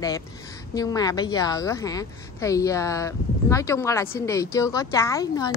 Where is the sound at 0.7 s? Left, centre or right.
Centre.